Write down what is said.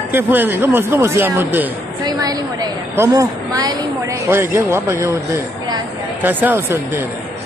¿Qué fue? ¿Cómo se llama usted? Soy Maeli Moreira. ¿Cómo? Maeli Moreira. Oye, qué guapa que es usted. Gracias. ¿Casado o soltera?